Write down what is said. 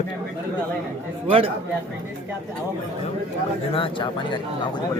वड. ना चहा पाणी. नाव कधी.